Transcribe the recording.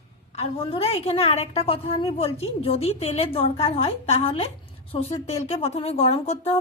আর বন্ধুরা, এখানে আর একটা কথা আমি বলছি, যদি তেলের দরকার হয় তাহলে সর্ষের তেলকে প্রথমে গরম করতে হবে।